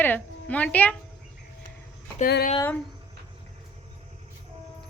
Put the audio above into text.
मोठ्या तर.